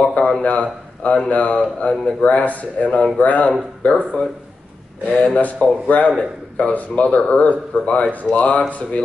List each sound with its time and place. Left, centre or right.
0.0 s a sound: left
0.4 s a man's voice: left
5.0 s a man's voice: left